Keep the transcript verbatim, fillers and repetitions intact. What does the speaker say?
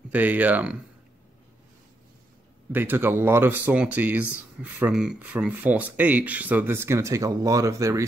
They um, they took a lot of sorties from from Force H, so this is going to take a lot of their